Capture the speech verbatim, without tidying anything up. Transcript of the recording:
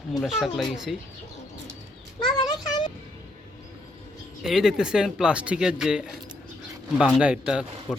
মূলার শাক লাগিয়েছি। এই দেখতেছেন প্লাস্টিকের যে বাঙ্গা একটা।